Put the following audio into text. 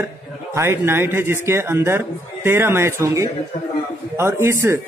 Fight night है, जिसके अंदर 13 मैच होंगे और इस।